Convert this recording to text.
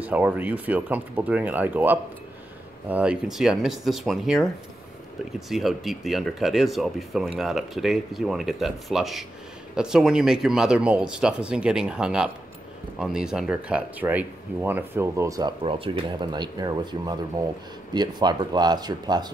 However you feel comfortable doing it, I go up. You can see I missed this one here, but you can see how deep the undercut is. I'll be filling that up today because you want to get that flush. That's so when you make your mother mold, stuff isn't getting hung up on these undercuts, right? You want to fill those up or else you're going to have a nightmare with your mother mold, be it fiberglass or plastic.